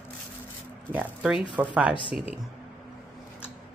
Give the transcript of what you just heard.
You got 3 for 5 CD.